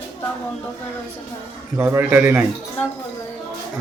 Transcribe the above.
তা বন্ধ করে রয়েছে ভাই। ঘর বাড়ি টাড়ি নাই? না, ঘর বাড়ি।